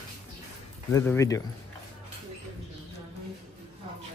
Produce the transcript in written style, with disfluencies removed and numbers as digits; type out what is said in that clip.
Δες το βίντεο.